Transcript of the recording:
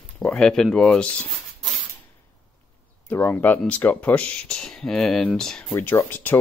What happened was the wrong buttons got pushed and we dropped a tool.